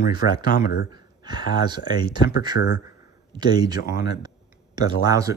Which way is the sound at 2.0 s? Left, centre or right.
Left.